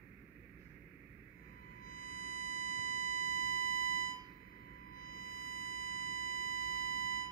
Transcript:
(no speech)